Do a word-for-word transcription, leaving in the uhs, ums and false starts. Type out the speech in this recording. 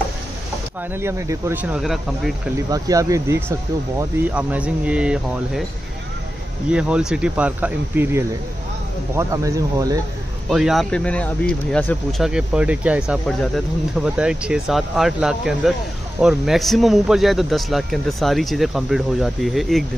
Finally हमने decoration वगैरह complete कर ली। बाकी आप ये देख सकते हो, बहुत ही अमेजिंग ये हॉल है। ये hall city park का इम्पीरियल है, बहुत अमेजिंग हॉल है। और यहाँ पे मैंने अभी भैया से पूछा कि पर डे क्या हिसाब पड़ जाता है, तो उन्होंने बताया छः सात आठ लाख के अंदर, और मैक्सिमम ऊपर जाए तो दस लाख के अंदर सारी चीज़ें कंप्लीट हो जाती है एक दिन।